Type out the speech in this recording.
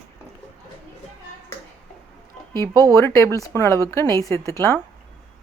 இப்போது 1 table spoon அளவுக்கு நெய் சேர்த்துக்கலாம்.